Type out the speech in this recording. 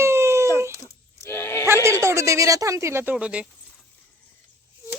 थांब, तिला तोडू दे. वीरा, थांब, तिला तोडू दे.